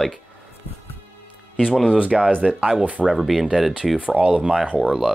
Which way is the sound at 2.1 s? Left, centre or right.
Centre.